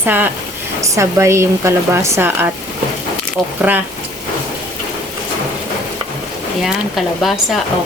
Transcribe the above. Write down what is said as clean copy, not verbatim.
Sabay yung kalabasa at okra. Yan, kalabasa,